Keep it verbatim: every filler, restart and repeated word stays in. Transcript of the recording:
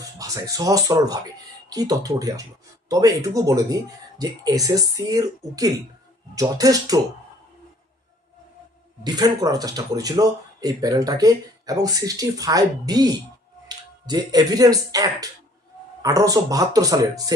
ভাষায় সহজ সরলভাবে কি তথ্য উঠে আসলো। তবে এটুকু বলে দিই যে এসএসসির উকিল যথেষ্ট ডিফেন্ড করার চেষ্টা করেছিল এই প্যানেলটাকে এবং sixty five B যে এভিডেন্স অ্যাক্ট আঠারোশো বাহাত্তর সালের, সেই।